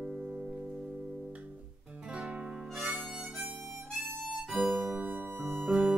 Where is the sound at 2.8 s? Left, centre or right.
Right.